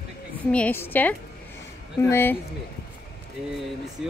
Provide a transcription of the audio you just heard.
W mieście. My.